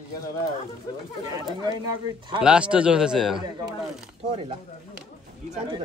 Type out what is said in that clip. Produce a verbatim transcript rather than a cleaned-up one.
Last जोख्दैछ यहाँ। थोरै।